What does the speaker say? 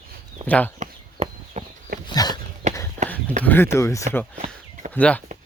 যা। ধরে তো বেসর যা।